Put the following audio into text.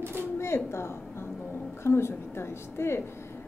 めいた彼女に対して。